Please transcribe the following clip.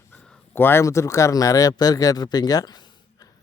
கோயம்புத்தூர்காரர் நிறைய பேர் கேட்டிருப்பீங்க.